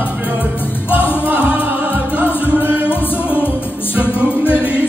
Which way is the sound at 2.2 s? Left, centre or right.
Left.